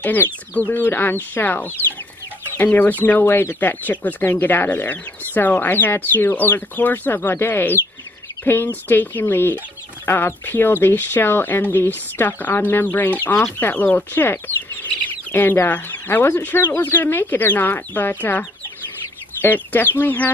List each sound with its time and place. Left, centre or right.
0.0 s speech: left
19.4 s speech: left